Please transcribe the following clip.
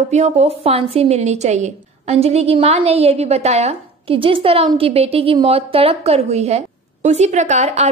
आरोपियों को फांसी मिलनी चाहिए। अंजलि की मां ने यह भी बताया कि जिस तरह उनकी बेटी की मौत तड़प कर हुई है, उसी प्रकार।